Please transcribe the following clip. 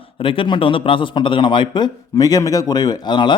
Recruitment வந்து process பண்ணுறதுக்கான வாய்ப்பு மிக மிக குறைவு. அதனால்.